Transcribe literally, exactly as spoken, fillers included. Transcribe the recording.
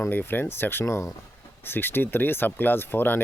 ఉంది friends. Section sixty three sub clause four అనే.